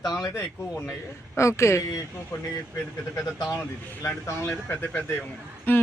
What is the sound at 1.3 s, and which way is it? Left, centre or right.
Speech, left.